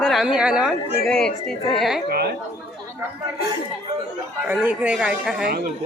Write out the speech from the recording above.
तर आम्ही आलो इकडे STचं हे आहे आणि इकडे काय काय आहे.